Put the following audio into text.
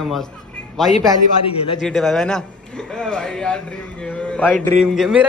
मस्त भाई, पहली बार ही खेला GTA 5 है ना भाई यार, ड्रीम गेम है भाई, ड्रीम गेम मेरा।